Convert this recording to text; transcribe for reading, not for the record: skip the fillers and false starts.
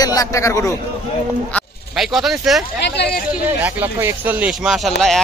লাখ টাকার গরু। ভাই কত নিচ্ছে? 1,41,000। মাশাআল্লাহ।